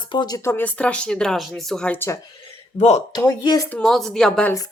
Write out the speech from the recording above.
Spodzie to mnie strasznie drażni, słuchajcie, bo to jest moc diabelska.